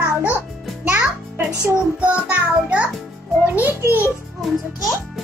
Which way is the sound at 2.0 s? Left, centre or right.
Centre.